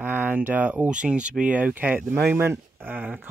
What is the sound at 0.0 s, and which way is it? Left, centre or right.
Speech, right.